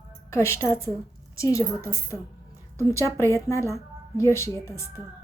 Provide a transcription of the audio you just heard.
कष्टाचं चीज होत असतं, तुमच्या प्रयत्नाला यश येत असतं.